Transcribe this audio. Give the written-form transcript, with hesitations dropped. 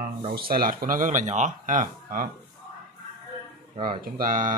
Độ sai lệch của nó rất là nhỏ ha. Đó. Rồi chúng ta.